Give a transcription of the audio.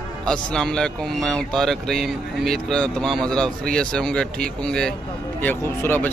अस्सलाम वालेकुम, मैं हूं तारिक रहीम। उम्मीद करें तमाम हज़रात खैरियत से होंगे, ठीक होंगे। ये खूबसूरत।